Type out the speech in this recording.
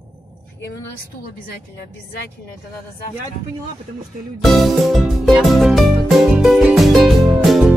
Ему надо стул обязательно, обязательно, это надо завтра. Я это поняла, потому что люди... Я просто не подумала.